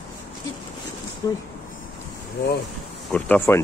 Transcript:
Картофан.